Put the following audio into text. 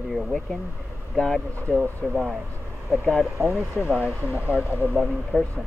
You're Wiccan, God still survives. But God only survives in the heart of a loving person.